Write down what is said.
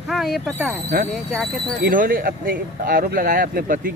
हाँ, ये पता है। हाँ? मैं जाके थोड़ा इन्होंने अपने आरोप लगाया अपने पति।